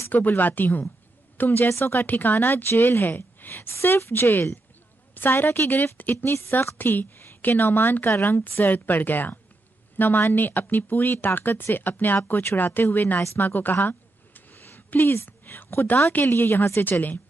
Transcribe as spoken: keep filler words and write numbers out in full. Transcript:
को बुलवाती हूँ। तुम जैसों का ठिकाना जेल है, सिर्फ जेल। सायरा की गिरफ्त इतनी सख्त थी कि नौमान का रंग जर्द पड़ गया। नौमान ने अपनी पूरी ताकत से अपने आप को छुड़ाते हुए नाइसमा को कहा, प्लीज खुदा के लिए यहां से चलें।